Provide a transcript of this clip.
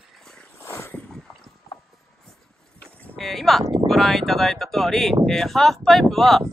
今ご覧いただいた通り、ハーフパイプは